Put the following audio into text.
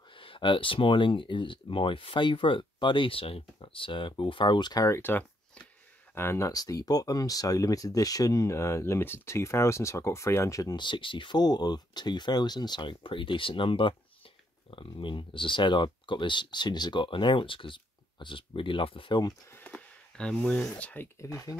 Smiling is my favourite buddy, so that's Will Ferrell's character. And that's the bottom, so limited edition, limited 2,000, so I got 364 of 2,000, so pretty decent number. I mean, as I said, I got this as soon as it got announced because I just really love the film. And we'll take everything.